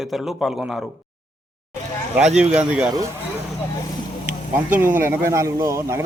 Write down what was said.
తదితరులు పాల్గొన్నారు. రాజీవ్ గాంధీ గారు 1984లో 40.